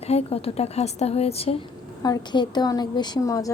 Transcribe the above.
খাই কতটা খাস্তা হয়েছে, আর খেতে অনেক বেশি মজা।